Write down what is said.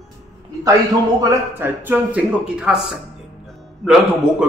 而第二套模具咧就係將整個吉他成型嘅。兩套模具。